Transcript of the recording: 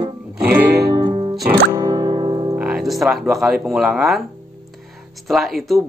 G, C. Nah, itu setelah dua kali pengulangan. Setelah itu